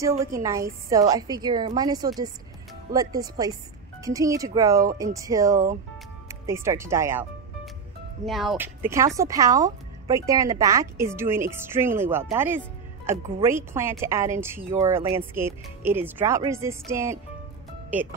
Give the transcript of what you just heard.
Still looking nice, so I figure might as well just let this place continue to grow until they start to die out. Now, the Cascopal right there in the back is doing extremely well. That is a great plant to add into your landscape. It is drought resistant. It